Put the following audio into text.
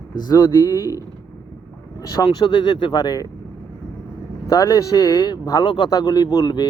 যদি সংসদে যেতে পারে তাহলে সে ভালো কথাগুলি বলবে।